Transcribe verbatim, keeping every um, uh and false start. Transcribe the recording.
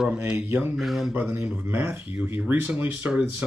From a young man by the name of Matthew. He recently started selling.